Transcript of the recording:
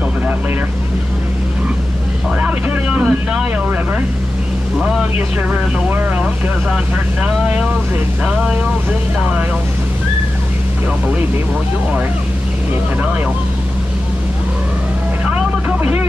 Over that later. Well, now we're turning on to the Nile River. Longest river in the world. Goes on for miles and miles and miles. If you don't believe me, well, you're in denial. And oh, look over here.